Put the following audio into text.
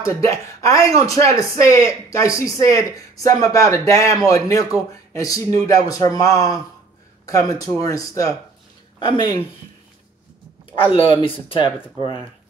The I ain't gonna try to say it like she said something about a dime or a nickel, and she knew that was her mom coming to her and stuff. I mean, I love me some Tabitha Brown.